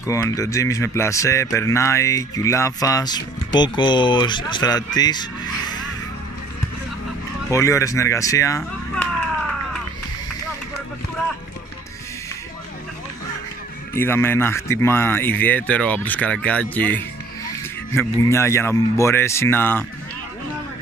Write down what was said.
Το Τζίμις με πλασέ, περνάει, Κιουλάφας, Πόκος Στρατής. Πολύ ωραία συνεργασία. Είδαμε ένα χτύπημα ιδιαίτερο από το Σκαρακάκη με μπουνιά για να μπορέσει να